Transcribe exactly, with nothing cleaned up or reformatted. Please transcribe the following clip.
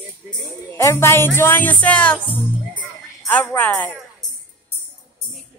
Everybody enjoying yourselves? All right.